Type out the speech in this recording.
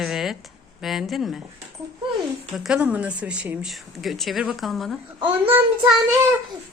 Evet. Beğendin mi? Bakalım mı nasıl bir şeymiş? Çevir bakalım bana. Ondan bir tane.